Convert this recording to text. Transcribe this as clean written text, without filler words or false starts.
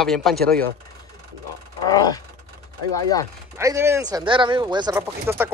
Bien panchero yo. No. Ahí va, ya. Ahí debe de encender, amigo. Voy a cerrar un poquito esta.